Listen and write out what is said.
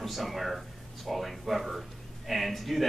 From somewhere, Spalding, whoever. And to do that,